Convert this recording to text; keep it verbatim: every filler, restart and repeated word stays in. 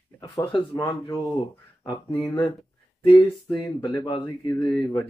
फ़खर ज़मान जो अपनी न तेज़ तरीन बल्लेबाजी की वजह।